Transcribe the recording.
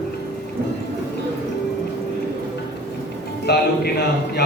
ತಾಲೂಕಿನ.